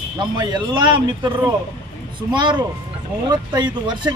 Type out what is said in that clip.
ನಮ್ಮ ಎಲ್ಲ ಮಿತ್ರರು ಸುಮಾರು 35 ವರ್ಷ.